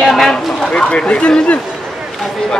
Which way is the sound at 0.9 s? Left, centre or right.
Left.